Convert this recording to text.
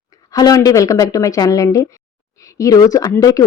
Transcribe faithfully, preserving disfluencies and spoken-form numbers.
Hello అండి, welcome back to my channel అండి. ఈరోజు అందరికీ.